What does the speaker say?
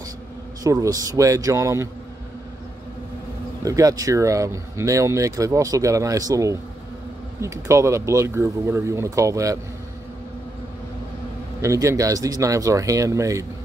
sort of a swedge on them. They've got your nail nick. They've also got a nice little, you could call that a blood groove or whatever you want to call that. And again, guys, these knives are handmade.